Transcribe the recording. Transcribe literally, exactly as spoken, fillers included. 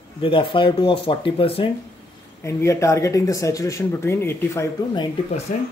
With F I O two of forty percent, and we are targeting the saturation between eighty-five to ninety percent.